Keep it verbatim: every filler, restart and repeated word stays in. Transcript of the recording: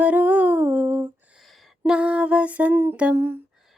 నా వసంతం.